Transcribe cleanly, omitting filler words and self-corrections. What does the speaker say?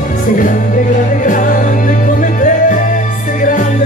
Sei grande, grande, grande come te, sei grande.